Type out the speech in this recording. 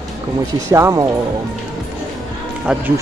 Come ci siamo?